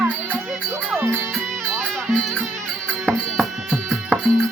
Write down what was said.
I love you too.